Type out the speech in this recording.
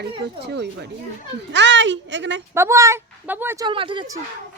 বাড়ি করছে ওই বাড়ি। এই এখানে। বাবু আয়, বাবু আয়, চল মাঠে যাচ্ছি।